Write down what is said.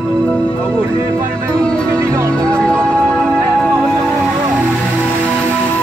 Auguri. Deve fare per un pugno di dollari. Sì. No, io non lo.